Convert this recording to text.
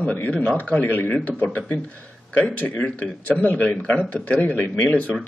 இரு நாற்காலிகளை இழுத்து போட்ட பின் கயிற்றை இழுத்து ஜன்னல்களின் கனத்த திரைகளை மேலே சுருட்டி.